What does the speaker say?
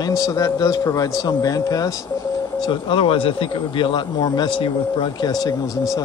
So that does provide some bandpass. So otherwise, I think it would be a lot more messy with broadcast signals inside.